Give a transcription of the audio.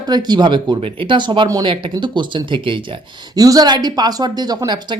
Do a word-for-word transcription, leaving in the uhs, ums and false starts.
আপনারা কিভাবে করবেন, এটা সবার মনে একটা কিন্তু কোশ্চেন থেকেই যায়। User ID password দিয়ে যখন অ্যাপসটাকে।